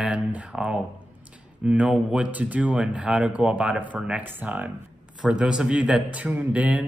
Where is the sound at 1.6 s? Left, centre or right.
Right.